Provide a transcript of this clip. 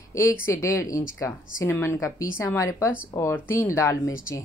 1 से 1.5 इंच का सिनेमन का पीस है हमारे पास और 3 लाल मिर्चें।